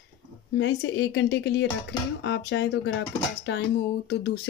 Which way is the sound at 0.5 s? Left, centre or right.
Left.